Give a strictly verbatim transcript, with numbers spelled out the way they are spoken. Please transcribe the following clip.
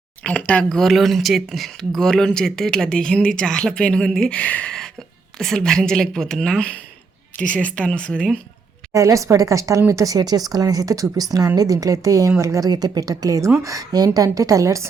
అట్టా గోర్లో నుంచి గోర్లో నుంచి అయితే ఇట్లా దిగింది. చాలా పెయిన్ ఉంది, అసలు భరించలేకపోతున్నా. తీసేస్తాను సూది. టైలర్స్ పడే కష్టాలు మీతో షేర్ చేసుకోవాలనేసి అయితే చూపిస్తున్నాను అండి. దీంట్లో అయితే ఏం వల్గర్గా అయితే పెట్టట్లేదు. ఏంటంటే టైలర్స్.